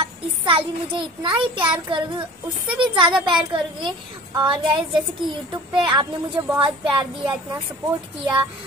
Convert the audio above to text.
आप इस साल भी मुझे इतना ही प्यार करोगे, उससे भी ज़्यादा प्यार करोगे। और गाइस जैसे कि यूट्यूब पे आपने मुझे बहुत प्यार दिया, इतना सपोर्ट किया।